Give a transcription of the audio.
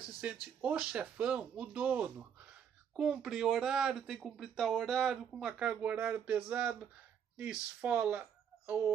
Se sente o chefão, o dono. Cumpre horário, tem que cumprir tal horário, com uma carga horária pesada, esfola.